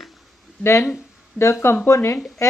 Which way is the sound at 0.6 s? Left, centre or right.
Left.